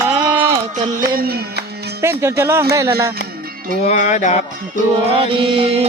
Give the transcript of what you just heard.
กันเล่น เต้นจนจะร้องได้แล้วล่ะ ตัวดับตัวดี